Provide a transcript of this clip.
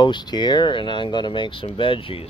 Toast here, and I'm going to make some veggies.